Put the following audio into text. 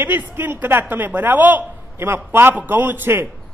એવી સ્કીમ કદાચ તમે બનાવો, એમાં પાપ ગૌણ છે.